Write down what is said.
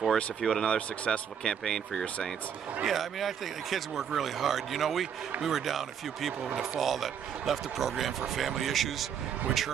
For us, if you had another successful campaign for your Saints. Yeah, I mean, I think the kids work really hard. You know, we were down a few people in the fall that left the program for family issues, which hurt.